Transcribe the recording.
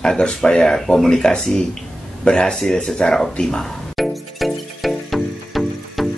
Agar supaya komunikasi berhasil secara optimal.